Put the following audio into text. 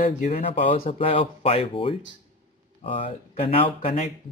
I have given a power supply of 5 volts. Can now connect